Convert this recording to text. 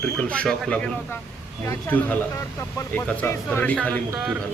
Electrical shock लागून मृत्यू झाला, एकाचा दरडीखाली मृत्यू झाला.